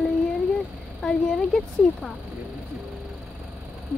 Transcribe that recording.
Al Jurge Tsipa.